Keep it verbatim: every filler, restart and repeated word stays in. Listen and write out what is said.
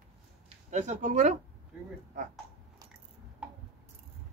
¿Traes alcohol, güero? Sí, güey. Ah.